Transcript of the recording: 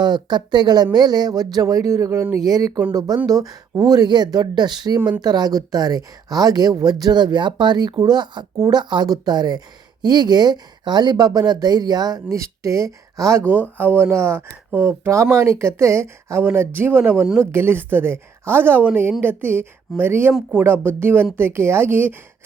ಕತ್ತೆಗಳ ಮೇಲೆ ವಜ್ರ ವೈಡೂರ್ಯಗಳನ್ನು ಏರಿಕೊಂಡು ಬಂದು ಊರಿಗೆ ದೊಡ್ಡ ಶ್ರೀಮಂತರಾಗುತ್ತಾರೆ. ಹಾಗೆ ವಜ್ರದ ವ್ಯಾಪಾರಿ ಕೂಡ ಆಗುತ್ತಾರೆ. ಹೀಗೆ ಆಲಿಬಾಬನ ಧೈರ್ಯ, ನಿಷ್ಠೆ ಹಾಗೂ ಅವನ ಪ್ರಾಮಾಣಿಕತೆ ಅವನ ಜೀವನವನ್ನು ಗೆಲ್ಲಿಸ್ತದೆ. ಆಗ ಅವನ ಹೆಂಡತಿ ಮರಿಯಂ ಕೂಡ ಬುದ್ಧಿವಂತಿಕೆಯಾಗಿ.